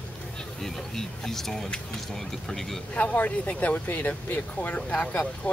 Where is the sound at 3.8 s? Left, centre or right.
Left.